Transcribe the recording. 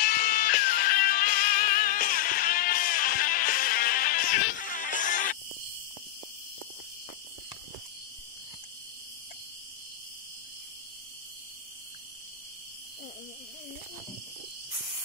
(no speech)